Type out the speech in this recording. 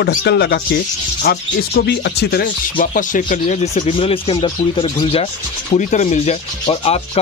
ढक्कन लगा के आप इसको भी अच्छी तरह वापस शेक कर लीजिए, जिससे विमरल इसके अंदर पूरी तरह घुल जाए, पूरी तरह मिल जाए और आपका।